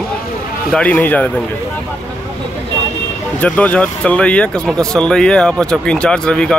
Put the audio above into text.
गाड़ी नहीं जाने देंगे। जद्दोजहद चल रही है, कसमकस चल रही है। यहाँ पर चौकी इंचार्ज रवि का।